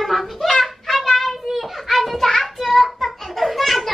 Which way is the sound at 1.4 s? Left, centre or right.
Centre.